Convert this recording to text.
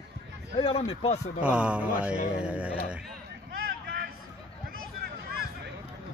Hey, رامي passe. Aj, aj, aj, aj.